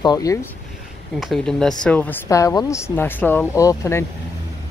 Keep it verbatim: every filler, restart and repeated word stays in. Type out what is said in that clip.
Use, including the silver spare ones. Nice little opening.